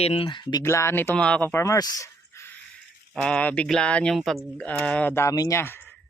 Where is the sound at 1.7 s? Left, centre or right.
Left.